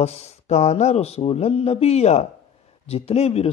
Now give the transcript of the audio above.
काना रसूलन नबिया, जितने भी।